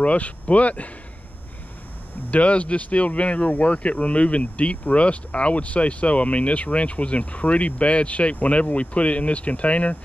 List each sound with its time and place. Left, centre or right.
0.0 s speech: left
2.3 s speech: left